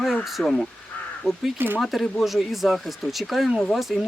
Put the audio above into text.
У всьому. Опіки Матері Божої і захисту. Чекаємо вас і.